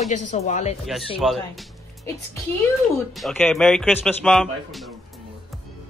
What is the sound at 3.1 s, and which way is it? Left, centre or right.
Speech, centre.